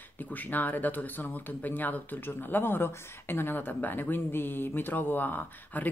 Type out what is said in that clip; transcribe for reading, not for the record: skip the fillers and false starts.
Di cucinare, dato che sono molto impegnata tutto il giorno al lavoro e non è andata bene, quindi mi trovo a